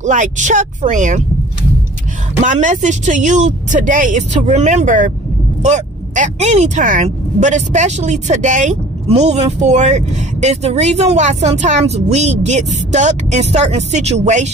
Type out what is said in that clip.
Like Chuck friend, my message to you today is to remember, or at any time, but especially today, moving forward, is the reason why sometimes we get stuck in certain situations.